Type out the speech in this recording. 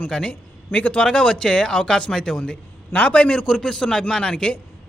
కానీ మీకు త్వరగా వచ్చే అవకాశం అయితే ఉంది. నాపై మీరు కురిపిస్తున్న అభిమానానికి.